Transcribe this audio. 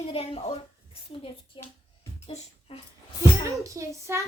İndirelim, o kısmı gözüküyor. Dur. Heh. Diyorum ki sen.